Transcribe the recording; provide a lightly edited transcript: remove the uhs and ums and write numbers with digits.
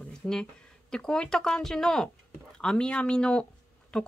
ですね。で、こういった感じの網網のとこ